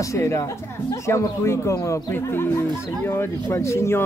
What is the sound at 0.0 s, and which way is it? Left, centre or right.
Speech, left.